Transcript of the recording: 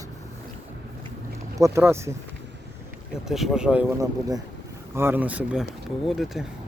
По трасі, я теж вважаю, вона буде гарно себе поводити.